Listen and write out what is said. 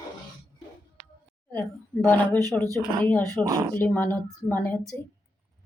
দেখো, বানাবে সরু চুকুলি, আর সরু চুকুলি মানে হচ্ছে।